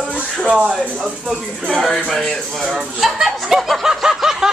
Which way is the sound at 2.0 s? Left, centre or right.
Centre.